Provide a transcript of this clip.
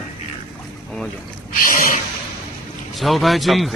王总，小白金。